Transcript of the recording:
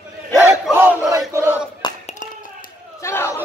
এক হও, লড়াই করো।